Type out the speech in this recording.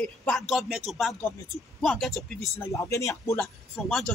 Bad government o, bad government o. Go and get your PVC now. You are wearing akpola from one junction.